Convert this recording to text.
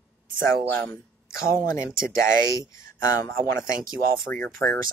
So call on him today. I want to thank you all for your prayers.